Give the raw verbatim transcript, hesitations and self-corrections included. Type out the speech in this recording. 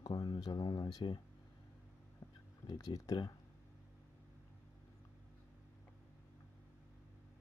Quand nous allons lancer le titre.